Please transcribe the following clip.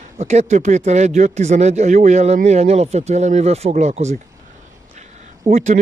A 2 Péter 1.5-11 a jó jellem néhány alapvető elemével foglalkozik. Úgy tűnik,